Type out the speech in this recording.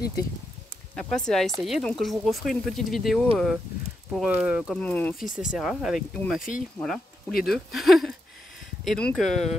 Après, c'est à essayer, donc je vous referai une petite vidéo pour quand mon fils essaiera, avec, ou ma fille, voilà, ou les deux. Et donc,